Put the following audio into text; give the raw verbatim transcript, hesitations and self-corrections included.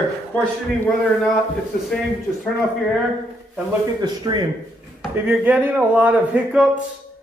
Questioning whether or not it's the same, just turn off your air and look at the stream. If you're getting a lot of hiccups,